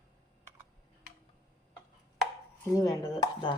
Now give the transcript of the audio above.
ഇനി വേണ്ടത് ഇതാ.